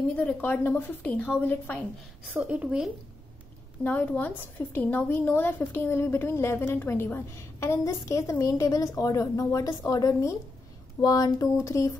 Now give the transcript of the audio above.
Give me the record number 15. How will it find? So it will, now it wants 15. Now we know that 15 will be between 11 and 21, and in this case the main table is ordered. Now what does ordered mean? 1, 2, 3,